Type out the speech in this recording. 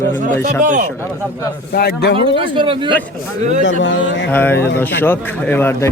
রহিম ভাই 2700 টাকা। হ্যাঁ, এই যে দর্শক, এবার।